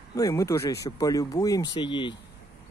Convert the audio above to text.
Ну и мы тоже еще полюбуемся ей.